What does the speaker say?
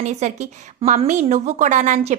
అనేసరికి మమ్మీ నువ్వు కూడా అని చెప్పి.